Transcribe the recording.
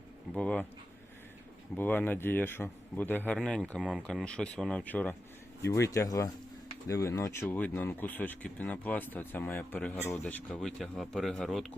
Була надія, що буде гарненька мамка, ну щось вона вчора і витягла. Диви, ночі видно, ну, кусочки пінопласта, ця моя перегородочка, витягла перегородку.